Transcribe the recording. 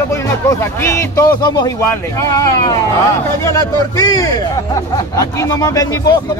Voy una cosa, aquí todos somos iguales. Ah, cayó la tortilla. Aquí nomás venís vos.